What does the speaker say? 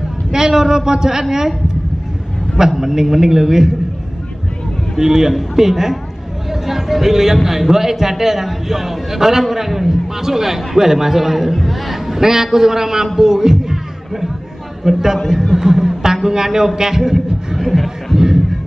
Kae loro pojokan kae. Wah, mening-mening lho kuwi. Pilihan. Piye? Eh? Pilihan kae. Mboke jathil ta? Iya. Ora kurang. Masuk kae. Wah, masuk masuk. Neng aku sing ora mampu. Bedot. Tanggungane akeh.